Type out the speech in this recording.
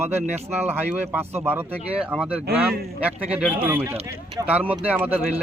আমাদের national highway 512 থেকে আমাদের গ্রাম 1 থেকে 1.5 কিলোমিটার, তার মধ্যে আমাদের রেল।